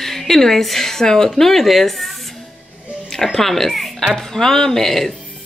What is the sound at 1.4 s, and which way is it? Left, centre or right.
A child's voice, centre.